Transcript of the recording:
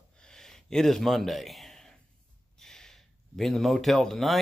It is Monday. Be in the motel tonight.